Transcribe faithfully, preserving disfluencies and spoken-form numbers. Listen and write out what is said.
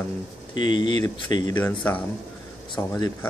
ที่ ยี่สิบสี่ เดือน สาม สองพันสิบห้า